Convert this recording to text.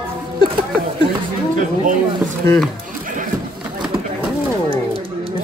Oh.